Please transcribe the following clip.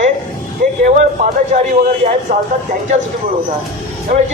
हे केवळ पादचारी वगैरे जे आहेत, चालतात, त्यांच्या चुकीमुळे होतात. त्यामुळे.